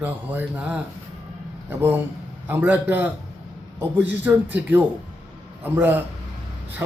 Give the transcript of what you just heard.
হয় না। এবং আমরা একটা অপোজিশন থেকেও আমরা।